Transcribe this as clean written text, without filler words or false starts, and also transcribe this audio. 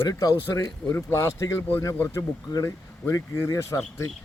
ഒരു ട്രൗസർ, ഒരു പ്ലാസ്റ്റിക്കിൽ പൊതിഞ്ഞ കുറച്ച് ബുക്കുകൾ, ഒരു കീറിയ ഷർട്ട്.